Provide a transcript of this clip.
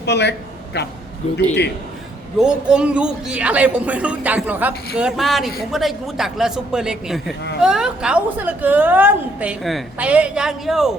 เปอร์เล็กกับยูกิ โยกงยูกิอะไรผมไม่รู้จักหรอกครับ เกิดมานี่ผมก็ได้รู้จักแล้วซุปเปอร์เล็กนี่ เออเก๋าซะเหลือเกินเตะ เออ เตะอย่างเดียว